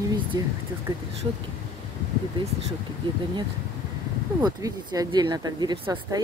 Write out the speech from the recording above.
Не везде, хотел сказать, решетки. Где-то есть решетки, где-то нет. Ну вот, видите, отдельно так деревца стоят.